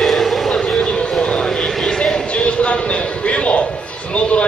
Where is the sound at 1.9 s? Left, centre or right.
Centre.